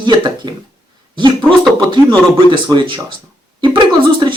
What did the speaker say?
Є такими. Їх просто потрібно робити своєчасно. І приклад зустрічі.